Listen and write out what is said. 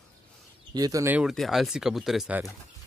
ये तो नहीं उड़ते, आलसी कबूतर है सारे।